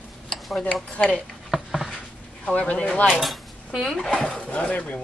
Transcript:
Or they'll cut it however they like. Not everyone.